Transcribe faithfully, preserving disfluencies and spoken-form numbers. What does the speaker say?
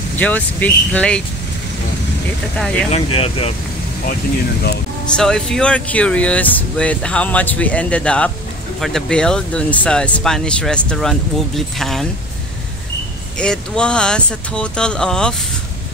Joe's Big Plate. Dito tayo. Wait lang, der, der parking in and out. So if you are curious with how much we ended up for the bill dun sa Spanish restaurant Wobbly Pan, it was a total of